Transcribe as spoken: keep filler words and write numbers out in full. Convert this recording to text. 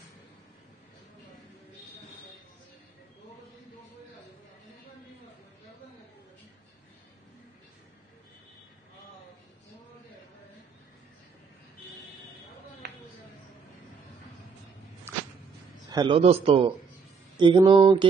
Hello दोस्तों, इग्नू के।